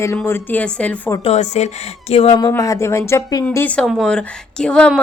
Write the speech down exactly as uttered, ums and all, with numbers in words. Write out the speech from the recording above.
मूर्ती असेल, फोटो असेल किंवा मग महादेवांच्या पिंडीसमोर किंवा मग.